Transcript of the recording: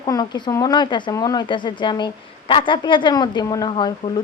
কোনো কিছু মনে হইতেছে যে আমি কাঁচা পেঁয়াজের মধ্যে মনে হয় হলুদ।